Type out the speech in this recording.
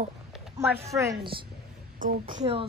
My friends, go kill.